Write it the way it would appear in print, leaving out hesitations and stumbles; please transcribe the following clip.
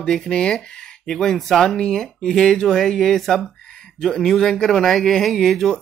देख रहे हैं ये कोई इंसान नहीं है, ये जो है ये सब जो न्यूज़ एंकर बनाए गए हैं, ये जो।